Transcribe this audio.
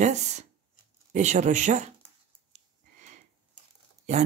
5 haroşa. Yani.